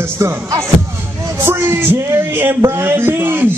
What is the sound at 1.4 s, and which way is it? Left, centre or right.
Speech, right.